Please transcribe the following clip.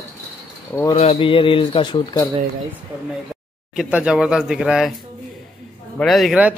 और अभी ये रील का शूट कर रहे हैं गाइस। और मैं इधर कितना ज़बरदस्त दिख रहा है, बढ़िया दिख रहा है।